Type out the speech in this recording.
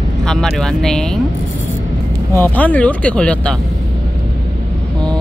한 마리 왔네. 와, 바늘 요렇게 걸렸다.